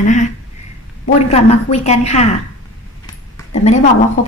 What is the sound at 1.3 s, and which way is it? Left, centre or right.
Speech, centre.